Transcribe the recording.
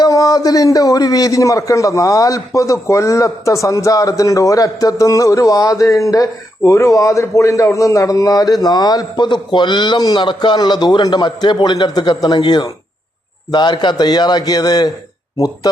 വാതിലിന്റെ ഒരു വീതി മറക്കണ്ട. 40 കൊല്ലത്തെ സഞ്ചാരത്തിനുണ്ട്. ഒരറ്റത്തുനിന്ന് ഒരു വാതിൽ പൊളിന്റെ അവിടുന്ന് നടന്നാൽ 40 കൊല്ലം നടക്കാനുള്ള ദൂരമുണ്ട് മറ്റേ പൊളിന്റെ അടുത്തേക്ക് എത്തണമെങ്കിൽ. ഇതാർക്കാ തയ്യാറാക്കിയത്?